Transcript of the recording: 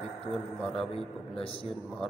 Pitul, Marawi, Poblacion,